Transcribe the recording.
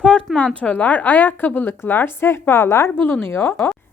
Portmantolar, ayakkabılıklar, sehpalar bulunuyor.